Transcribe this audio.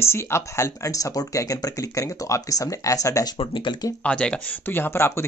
जैसे आप help and support के आइकन पर क्लिक करेंगे तो आपके सामने ऐसा डैशबोर्ड निकल के आ जाएगा। तो यहाँ पर आपको